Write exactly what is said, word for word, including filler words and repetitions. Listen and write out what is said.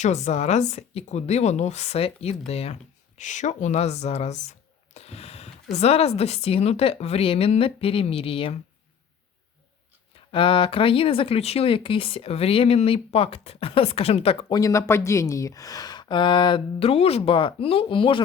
Що зараз і куди воно все іде? Що у нас зараз? Зараз достигнуте временне перемирие. Е, Країни заключили якийсь временный пакт, скажімо так, о ненападении. Е, Дружба, ну, може.